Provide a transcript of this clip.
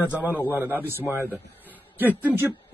Cavan oğlan idi, adı İsmaildir. Getdim ki,